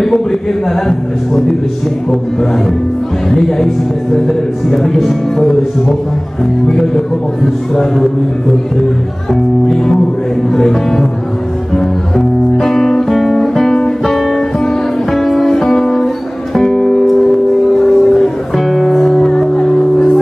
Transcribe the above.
Tengo un briquet naranja, respondí recién comprado. Y ella ahí, sin desprender el cigarrillo sin fuego de su boca, miró yo como frustrado no encontré ni mugre entre mi ropa.